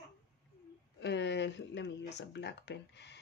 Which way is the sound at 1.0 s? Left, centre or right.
Left.